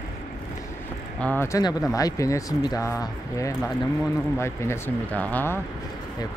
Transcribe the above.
아, 전에보다 많이 변했습니다. 예, 너무너무 많이 변했습니다. 예.